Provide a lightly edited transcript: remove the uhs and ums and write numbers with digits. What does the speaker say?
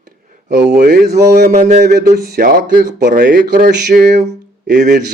Визволи мене від усяких прикрощів і від